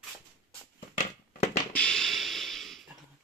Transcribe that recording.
Так.